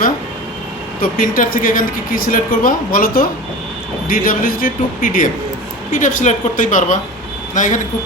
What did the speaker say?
তো প্রিন্টার থেকে এখান থেকে কী সিলেক্ট করবা বলো তো? DWG to PDF. PDF select করতেই পারবা না, এখানে খুব।